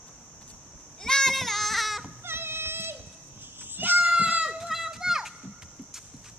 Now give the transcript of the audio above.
La la la.